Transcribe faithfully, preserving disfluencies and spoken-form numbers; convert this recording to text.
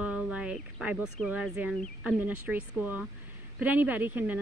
Like Bible school as in a ministry school, but anybody can minister.